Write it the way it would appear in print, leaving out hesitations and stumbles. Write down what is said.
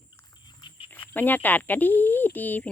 บรรยากาศก็ดีดีพี่